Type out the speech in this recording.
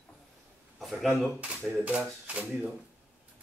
A Fernando, que está ahí detrás, escondido.